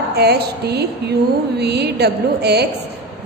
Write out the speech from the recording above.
S T U V W X.